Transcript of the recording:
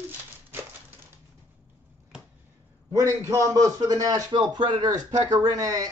Winning combos for the Nashville Predators, Pekka Rinne